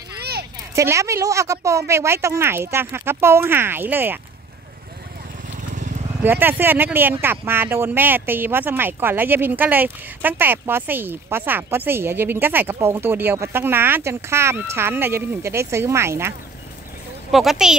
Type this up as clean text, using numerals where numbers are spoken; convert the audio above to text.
เสร็จแล้วไม่รู้เอากระโปรงไปไว้ตรงไหนจ้ะกระโปรงหายเลยอะ เหลือแต่เสื้อนักเรียนกลับมาโดนแม่ตีเพราะสมัยก่อนแล้วยายพินก็เลยตั้งแต่ป .4 ป .3 ป .4 ยายพินก็ใส่กระโปรงตัวเดียวไปตั้งนานจนข้ามชั้นนะยายพินถึงจะได้ซื้อใหม่นะ ปกติ